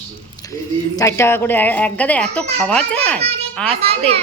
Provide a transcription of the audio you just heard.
4 টাকা করে এক গাদে এত খাওয়া যায়? আস্তে।